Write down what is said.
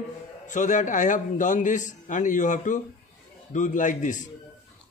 So that I have done this and you have to do like this.